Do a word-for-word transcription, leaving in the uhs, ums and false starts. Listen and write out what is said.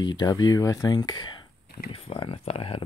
B W, I think. Let me find, I thought I had a